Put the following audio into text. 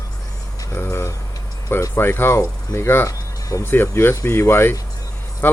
เปิดไฟเข้า นี่ก็ผมเสียบ USB ไว้